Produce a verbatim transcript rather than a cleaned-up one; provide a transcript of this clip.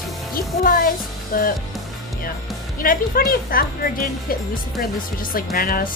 To equalize, but yeah. You know, it'd be funny if Fafnir didn't hit Lucifer and Lucifer just like ran out of